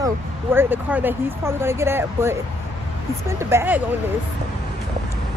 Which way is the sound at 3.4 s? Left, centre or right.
Centre.